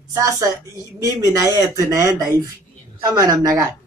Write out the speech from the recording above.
Sasa mimi na yeye tunaenda hivi ama namna gani?